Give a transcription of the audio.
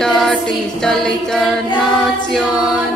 Nation.